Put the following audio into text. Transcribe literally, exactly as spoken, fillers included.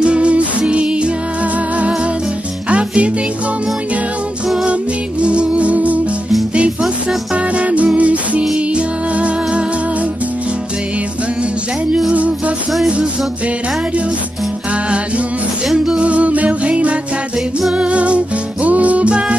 Anunciar a vida em comunhão comigo tem força para anunciar do Evangelho, vós sois os operários, anunciando meu reino a cada irmão. O